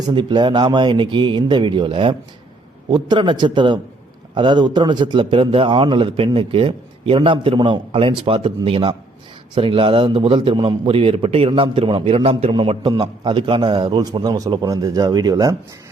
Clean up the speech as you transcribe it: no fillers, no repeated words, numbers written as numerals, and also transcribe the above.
சந்திப்பில் நாம் இன்னைக்கு இந்த வீடியோவில் உத்திர நட்சத்திரம், அதாவது உத்திர நட்சத்திரத்தில் பிறந்த ஆண் அல்லது பெண்ணுக்கு இரண்டாம் திருமணம் அலையன்ஸ் பார்த்துட்டு இருந்தீங்கன்னா, சரிங்களா, அதாவது இந்த முதல் திருமணம் முறிவு ஏற்பட்டு இரண்டாம் திருமணம் மட்டும்தான், அதுக்கான ரூல்ஸ் மட்டும் தான் நம்ம சொல்ல போகிறோம் இந்த வீடியோவில்.